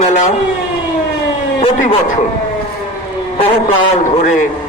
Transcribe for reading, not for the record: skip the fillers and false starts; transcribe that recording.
মেলা প্রতি বছর বহুকাল ধরে।